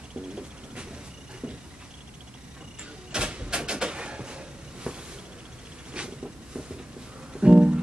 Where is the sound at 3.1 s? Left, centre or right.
Right.